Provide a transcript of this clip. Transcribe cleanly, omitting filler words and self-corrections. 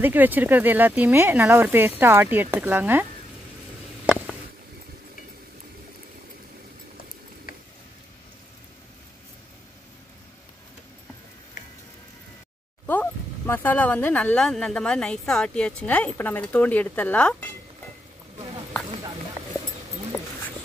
வதக்கி வச்சிருக்கிறது எல்லாத்தையுமே நல்லா ஒரு பேஸ்ட்டாக ஆட்டி எடுத்துக்கலாங்க. இப்போது மசாலா வந்து நல்லா இந்த மாதிரி நைஸாக ஆட்டியாச்சுங்க. இப்போ நம்ம இதை தோண்டி எடுத்துடலாம்.